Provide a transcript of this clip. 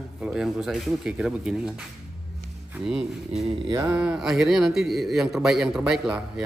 Kalau yang rusak itu kira-kira beginilah. Ini ya akhirnya nanti yang terbaik lah.